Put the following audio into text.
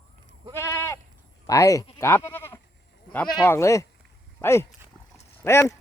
ไป กลับ กลับคอกเลย ไป แล่น